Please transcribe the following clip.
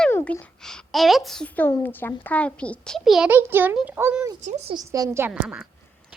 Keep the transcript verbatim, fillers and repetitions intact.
Bugün? Evet, süslü olmayacağım. Tabii ki bir yere gidiyorum. Onun için süsleneceğim ama.